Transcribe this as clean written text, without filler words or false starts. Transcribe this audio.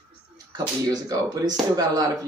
A couple years ago, but it's still got a lot of